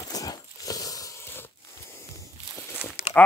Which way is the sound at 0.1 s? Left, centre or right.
Left.